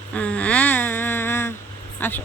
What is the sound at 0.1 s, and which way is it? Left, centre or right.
Humming, centre.